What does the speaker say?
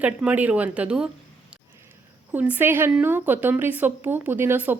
Cut ಮಾಡಿರುವಂಥದ್ದು, ಹುಣಸೆಹಣ್ಣು, ಕೊತ್ತಂಬರಿ ಸೊಪ್ಪು, ಪುದೀನ ಸೊಪ್ಪು.